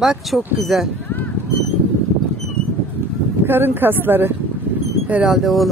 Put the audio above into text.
Bak çok güzel. Karın kasları herhalde oğlum.